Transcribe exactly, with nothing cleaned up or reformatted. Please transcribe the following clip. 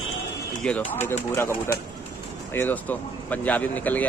ये दोस्तों देखिए भूरा कबूतर, ये दोस्तों पंजाबी में निकल गया।